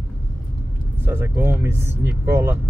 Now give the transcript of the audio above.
César Gomes, Nicola.